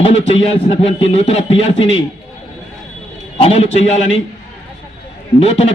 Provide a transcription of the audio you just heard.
అమలు చేయాల్సినటువంటి నూతన పిఆర్సీని అమలు చేయాలని, నూతన.